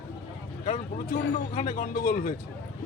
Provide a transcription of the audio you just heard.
কারণ প্রচণ্ড ওখানে গণ্ডগোল হয়েছে।